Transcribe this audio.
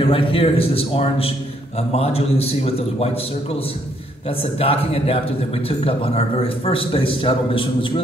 Right here is this orange module you see with those white circles. That's a docking adapter that we took up on our very first space shuttle mission.